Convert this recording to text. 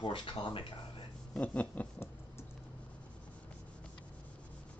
Horse comic out of it.